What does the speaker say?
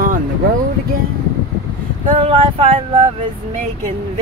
On the road again. The life I love is making.